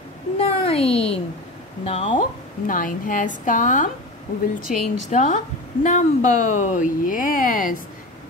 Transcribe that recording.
9. Now 9 has come. We will change the number. Yes.